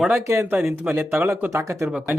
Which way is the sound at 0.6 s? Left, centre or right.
Right.